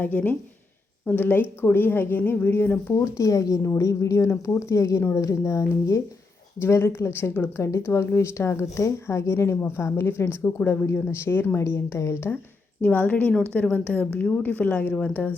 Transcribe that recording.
ಹಾಗೆಯೇ ಒಂದು ಲೈಕ್ ಕೊಡಿ, ಹಾಗೆಯೇ ವಿಡಿಯೋನ ಪೂರ್ತಿಯಾಗಿ ನೋಡಿ. ವಿಡಿಯೋನ ಪೂರ್ತಿಯಾಗಿ ನೋಡೋದ್ರಿಂದ ನಿಮಗೆ ಜ್ಯುವೆಲ್ರಿ ಕಲೆಕ್ಷನ್ಗಳು ಖಂಡಿತವಾಗ್ಲೂ ಇಷ್ಟ ಆಗುತ್ತೆ. ಹಾಗೆಯೇ ನಿಮ್ಮ ಫ್ಯಾಮಿಲಿ ಫ್ರೆಂಡ್ಸ್ಗೂ ಕೂಡ ವಿಡಿಯೋನ ಶೇರ್ ಮಾಡಿ ಅಂತ ಹೇಳ್ತಾ, ನೀವು ಆಲ್ರೆಡಿ ನೋಡ್ತಾ ಇರುವಂತಹ ಬ್ಯೂಟಿಫುಲ್ ಆಗಿರುವಂತಹ.